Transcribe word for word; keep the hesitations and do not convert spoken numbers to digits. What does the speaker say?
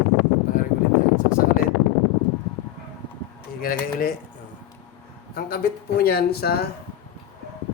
Pangarin ulit yan. Saksak ulit. Ilagay uli. Oh. Ang kabit po niyan sa.